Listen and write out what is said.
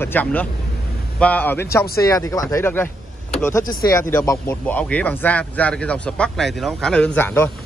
Nữa. Và ở bên trong xe thì các bạn thấy được đây, nội thất chiếc xe thì được bọc một bộ áo ghế bằng da. Thực ra thì cái dòng Spark này thì nó cũng khá là đơn giản thôi.